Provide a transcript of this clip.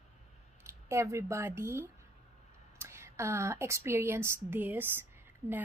Everybody experienced this na.